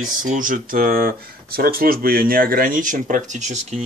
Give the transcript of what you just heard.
Служит, срок службы ее не ограничен практически.